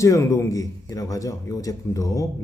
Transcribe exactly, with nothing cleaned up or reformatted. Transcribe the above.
녹음기라고 하죠. 이 제품도.